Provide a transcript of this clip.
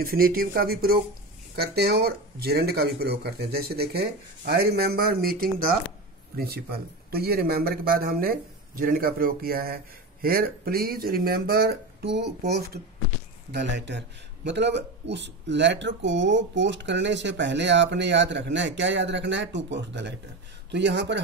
Infinitive का भी प्रयोग करते हैं और जेरंड का भी प्रयोग करते हैं। जैसे देखें, I remember meeting the principal, तो ये रिमेंबर के बाद हमने जेरंड का प्रयोग किया है। Here please remember to post the letter, मतलब उस लेटर को पोस्ट करने से पहले आपने याद रखना है, क्या याद रखना है, to post the letter. तो यहाँ पर।